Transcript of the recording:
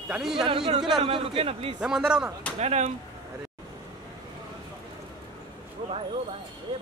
जानवी जी, जानवी जी, रुकिए ना, रुकिए, रुकिए ना प्लीज। मैम अंदर आओ ना। मैडम। अरे ओ भाई, ओ भाई।